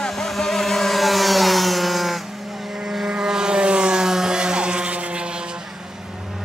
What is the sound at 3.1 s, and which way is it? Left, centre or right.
Vehicle, centre.